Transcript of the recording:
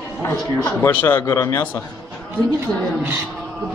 Большая гора мяса. Да нет, наверное.